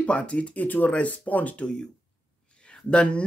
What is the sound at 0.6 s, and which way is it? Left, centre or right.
Speech, left.